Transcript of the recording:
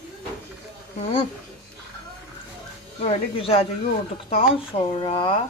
Böyle güzelce yoğurduktan sonra.